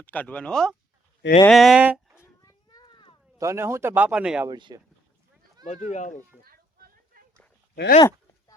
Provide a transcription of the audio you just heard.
કાઢવાનો હો. હે, તને હું તો બાપા નહીં આવડશે, બધું આવડશે. હે.